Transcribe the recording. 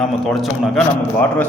நம்ம தொடச்சோம்னாக்கா நமக்கு water wash.